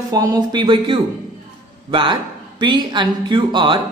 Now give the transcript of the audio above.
Form of P by Q, where P and Q are